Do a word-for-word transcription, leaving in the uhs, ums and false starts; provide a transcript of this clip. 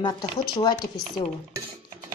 ما بتاخدش وقت في السوى.